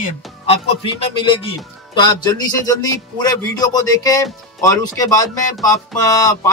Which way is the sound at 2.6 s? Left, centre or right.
Centre.